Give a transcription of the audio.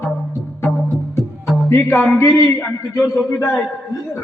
ती कामगिरी आम्ही तुझ्यावर सोपीत आहे.